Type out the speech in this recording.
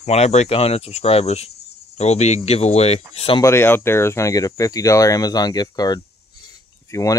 When I break 100 subscribers, there will be a giveaway. Somebody out there is going to get a $50 Amazon gift card. If you want